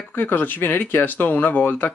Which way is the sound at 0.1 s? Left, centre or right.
Left.